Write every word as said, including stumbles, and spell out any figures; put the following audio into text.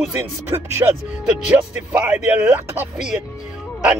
Using scriptures to justify their lack of faith and